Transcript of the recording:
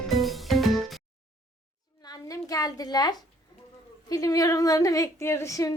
Şimdi annem geldiler. Film yorumlarını bekliyoruz şimdi.